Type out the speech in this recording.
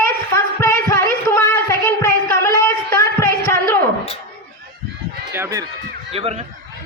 First prize Harishkumar, second prize Kamalesh, third prize Chandru. அப்படியே இருக்கு, இங்கே பாருங்க.